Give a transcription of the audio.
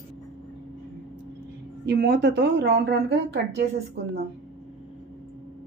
ఈ మూతతో రౌండ్ రౌండ్గా కట్ చేసేసుకుందాం.